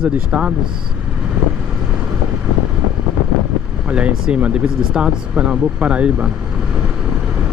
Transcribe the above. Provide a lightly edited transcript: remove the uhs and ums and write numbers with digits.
De estados. Olha aí em cima, divisa de estados, Pernambuco, Paraíba.